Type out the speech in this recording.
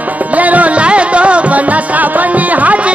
लेरो लाए दो बनासा बनी हाजिर।